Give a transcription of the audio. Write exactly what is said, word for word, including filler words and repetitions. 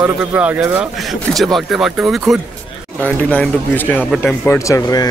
रुपये पे आ गया था पीछे भागते भागते, वो भी खुद। Ninety nine rupees के यहाँ पे टेम्पर्ड चल रहे हैं।